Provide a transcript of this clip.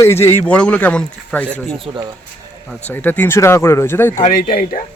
এই যে এই বড়গুলো কেমন প্রাইস রয়েছে? 300 টাকা। আচ্ছা, এটা 300 টাকা করে রয়েছে, তাই তো? আর এইটা?